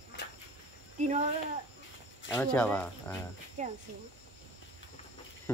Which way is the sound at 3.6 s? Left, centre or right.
Centre.